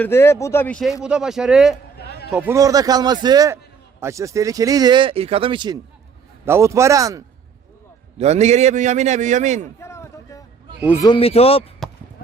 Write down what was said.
Bu da bir şey, bu da başarı. Topun orada kalması açıkçası tehlikeliydi ilk adım için. Davut Baran. Döndü geriye Bünyamin'e, Bünyamin. Uzun bir top.